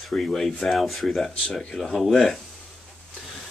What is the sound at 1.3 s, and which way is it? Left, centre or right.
Speech, centre.